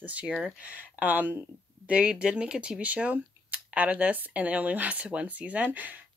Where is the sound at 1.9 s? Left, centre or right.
Centre.